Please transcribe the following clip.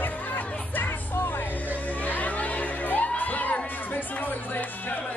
Clap your hands, make some noise, ladies and gentlemen.